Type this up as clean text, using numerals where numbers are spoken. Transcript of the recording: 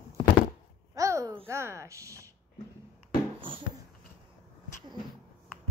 Oh gosh.